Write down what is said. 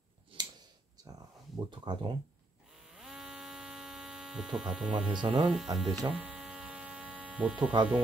자, 모터 가동. 모터 가동만 해서는 안 되죠. 모터 가동.